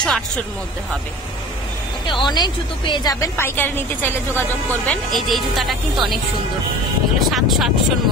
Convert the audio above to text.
800-র মধ্যে হবে। ওকে, অনেক জুতো পেয়ে যাবেন, পাইকারি নিতে চাইলে যোগাযোগ করবেন। এই যে এই জুতাটা কিন্তু অনেক সুন্দর, এগুলো 700-800-র।